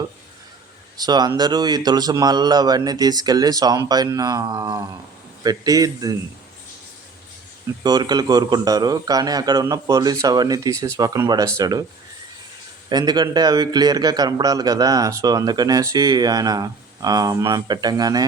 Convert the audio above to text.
So అందరూ ఈ తులసి మాలలు అవన్నీ తీసుకెళ్ళి స్వామి పైన పెట్టి కోరికలు కోరుకుంటారు. కానీ అక్కడ ఉన్న పోలీస్ అవన్నీ తీసేసి పక్కన పడేస్తాడు. ఎందుకంటే అవి క్లియర్గా కనపడాలి కదా. సో అందుకనేసి ఆయన మనం పెట్టంగానే.